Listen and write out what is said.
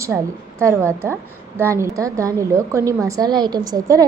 ఉంచాలి. తర్వాత దానిలో కొన్ని మసాలా ఐటమ్స్ అయితే.